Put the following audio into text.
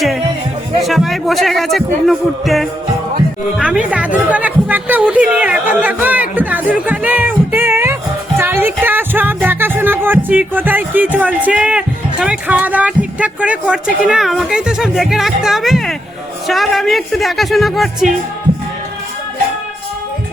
সবাই বসে গেছে কুটনো কুটতে। আমি দাদুর কোলে খুব একটা উঠিনি, এখন দেখো একটু দাদুর কোলে উঠে চারিদিকটা সব দেখাশোনা করছি, কোথায় কি চলছে, সবাই খাওয়া দাওয়া ঠিকঠাক করে করছে কিনা, আমাকেই তো সব দেখে রাখতে হবে। সব আমি একটু দেখাশোনা করছি।